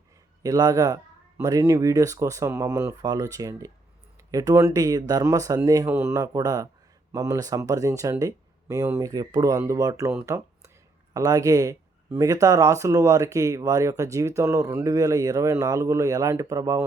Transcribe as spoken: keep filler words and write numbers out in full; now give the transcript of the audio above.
ఇలాగా మరిన్ని వీడియోస్ కోసం మమ్మల్ని ఫాలో చేయండి. ఎటువంటి ధర్మ సందేహం ఉన్నా కూడా మమ్మల్ని సంప్రదించండి. మేము మీకు ఎప్పుడూ అందుబాటులో ఉంటాం. అలాగే మిగతా రాసుల వారికి వారి యొక్క జీవితంలో రెండు వేల ఇరవై నాలుగులో ఎలాంటి ప్రభావం.